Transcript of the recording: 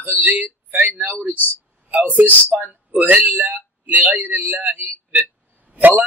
الخنزير فإنه رجس أو فسقا أهل لغير الله به. فالله.